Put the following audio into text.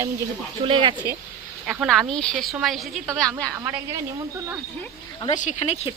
যেহেতু চলে গেছে, এখন আমি শেষ সময় এসেছি। তবে আমার এক জায়গায় নেমন্তন্ন আছে, আমরা সেখানে খেতে।